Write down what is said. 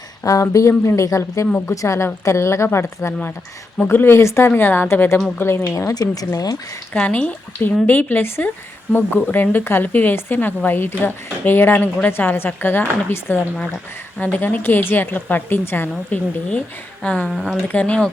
బియ్యం పిండి కలిపితే ముగ్గు చాలా తెల్లగా పడుతుంది అనమాట. ముగ్గులు వేస్తాను కదా, అంత పెద్ద ముగ్గులు ఏమి వేయను, చిన్న చిన్నవి. కానీ పిండి ప్లస్ ముగ్గు రెండు కలిపి వేస్తే నాకు వైట్గా వేయడానికి కూడా చాలా చక్కగా అనిపిస్తుంది అనమాట. అందుకని కేజీ అట్లా పట్టించాను పిండి. అందుకని.